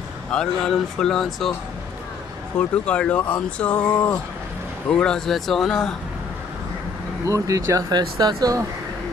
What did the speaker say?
हार घालून फुलांचो फोटो काडलो आमचो, उगडास वेचो ना मुटीच्या फेस्ताचो.